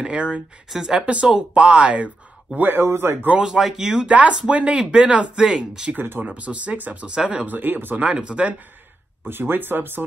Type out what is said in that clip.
And Eren, since episode 5, where it was like, girls like you, that's when they've been a thing. She could have told her episode 6, episode 7, episode 8, episode 9, episode 10. But she waits till episode